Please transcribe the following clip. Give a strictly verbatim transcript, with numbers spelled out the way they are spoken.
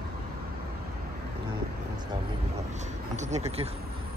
Не, не знаю, не видно. Но тут никаких.